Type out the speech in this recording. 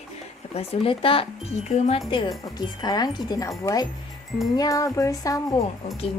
Lepas tu letak tiga mata. Okey, sekarang kita nak buat nya bersambung. Okey,